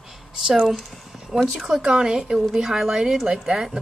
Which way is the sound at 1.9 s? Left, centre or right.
Right.